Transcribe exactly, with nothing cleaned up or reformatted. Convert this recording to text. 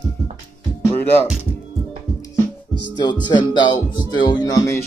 Word up. Still Timmed out, still, you know what I mean?